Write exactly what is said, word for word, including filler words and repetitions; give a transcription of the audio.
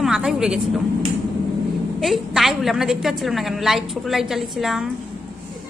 মাথায় উড়ে গেছিল। এই তাই বলে আমরা দেখতে পাচ্ছিলাম না কেন, লাইট, ছোট লাইট জ্বালিয়েছিলাম।